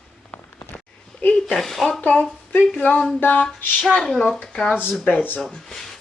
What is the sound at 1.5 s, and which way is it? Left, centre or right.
Speech, centre.